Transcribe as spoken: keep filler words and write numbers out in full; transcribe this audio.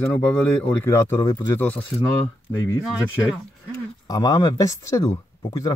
S Janou bavili o likvidátorovi, protože toho asi znal nejvíc ze všech. No, jasně, no. Mhm. A máme ve středu, pokud teda